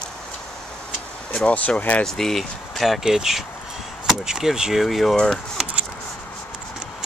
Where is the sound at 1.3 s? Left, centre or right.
Left.